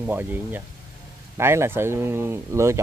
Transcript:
Bò gì nhỉ? Đấy là sự lựa chọn.